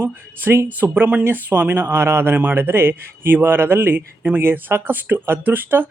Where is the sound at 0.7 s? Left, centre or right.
Right.